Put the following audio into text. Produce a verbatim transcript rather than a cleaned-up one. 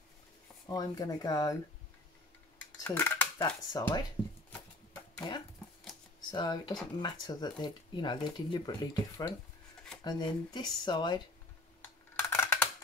I'm gonna go to that side, yeah. So it doesn't matter that they're, you know, they're deliberately different. And then this side.